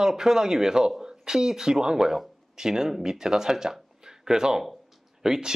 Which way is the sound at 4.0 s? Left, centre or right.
Centre.